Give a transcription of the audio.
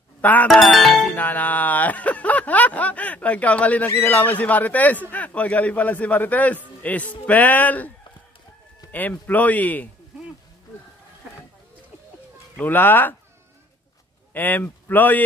Tama si Nanay. Nagkamali ng kinalaman si Marites. Magaling pala si Marites. Spell employee. Lula? Employee.